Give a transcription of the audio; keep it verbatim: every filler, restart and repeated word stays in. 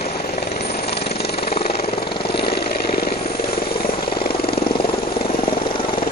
(no speech)